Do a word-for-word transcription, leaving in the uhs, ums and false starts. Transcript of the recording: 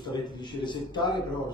Giustamente dice resettare, però.